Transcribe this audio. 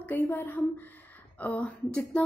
कई बार हम जितना